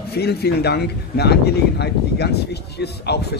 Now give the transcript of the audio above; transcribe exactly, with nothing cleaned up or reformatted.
Vielen, vielen Dank. Eine Angelegenheit, die ganz wichtig ist, auch für